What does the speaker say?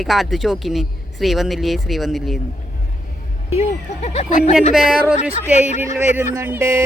കാലത്ത് ചോക്കിന് ശ്രീ വന്നില്ലേ ശ്രീ വന്നില്ലേ എന്ന്. കുഞ്ഞൻ വേറൊരു സ്റ്റൈലിൽ വരുന്നുണ്ട്.